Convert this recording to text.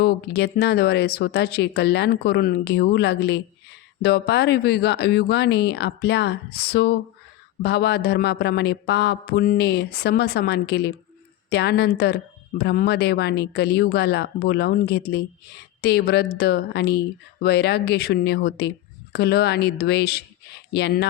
लोक यत्नाद्वारे स्वतःचे कल्याण करून घेऊ लागले. द्वापार युगाने आपल्या स्वभावाधर्माप्रमाणे पाप पुण्य समसमान केले. त्यानंतर ब्रह्मदेवाने कलियुगाला बोलावून घेतले. ते वृद्ध आणि वैराग्यशून्य होते. कलह आणि द्वेष यांना.